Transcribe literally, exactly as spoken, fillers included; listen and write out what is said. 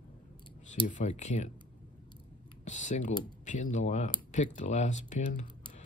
See if I can't single pin the last, pick the last pin.